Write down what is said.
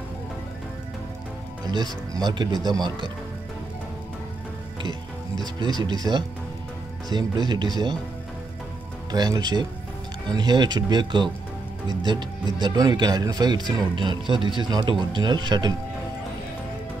I'll just mark it with the marker. Okay, in this place it is a same place, it is a triangle shape, and here it should be a curve. With that one we can identify it's an original. So this is not a original shuttle.